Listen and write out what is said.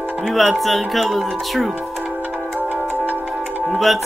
We about to uncover the truth. We about